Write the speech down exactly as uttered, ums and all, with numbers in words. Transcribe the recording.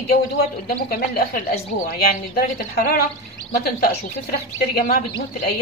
الجو دوت قدامه كمان لآخر الأسبوع، يعني درجه الحرارة ما تنطقش، وفي فراخ كتير يا جماعة بتموت الأيام.